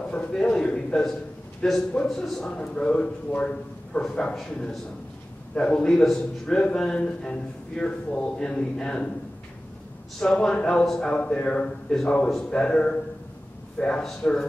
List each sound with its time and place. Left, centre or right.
0.1 s a man's voice: centre
1.6 s a man's voice: centre
5.5 s a man's voice: centre
10.2 s a man's voice: centre